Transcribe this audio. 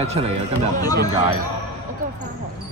出嚟啊！今日唔知點解。我今日翻學。